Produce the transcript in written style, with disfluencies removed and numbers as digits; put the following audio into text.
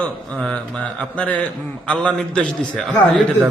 আপনারে আল্লাহ নির্দেশ দিছে, আপনি এটা।